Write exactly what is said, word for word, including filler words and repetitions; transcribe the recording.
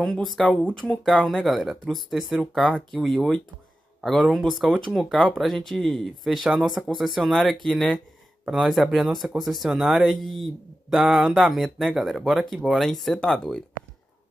Vamos buscar o último carro, né, galera? Trouxe o terceiro carro aqui, o i oito. Agora vamos buscar o último carro pra gente fechar a nossa concessionária aqui, né? Pra nós abrir a nossa concessionária e dar andamento, né, galera? Bora que bora, hein? Cê tá doido.